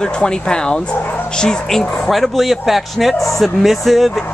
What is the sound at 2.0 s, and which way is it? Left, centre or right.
A man's voice, centre.